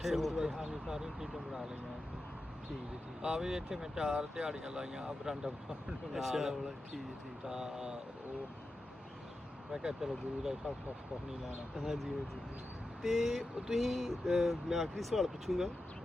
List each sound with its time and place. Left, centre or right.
0.0 s speech: centre
0.3 s speech: centre
3.2 s speech: centre
6.1 s speech: centre
9.7 s speech: centre
11.8 s speech: centre